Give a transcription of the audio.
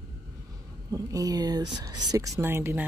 Is $6.99.